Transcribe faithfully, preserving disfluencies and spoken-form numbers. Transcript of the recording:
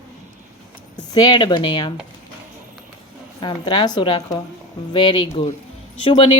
Z બને. આમ આમ ત્રાસું રાખો. Very good. શું બન્યું?